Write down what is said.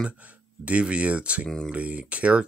Undeviatingly.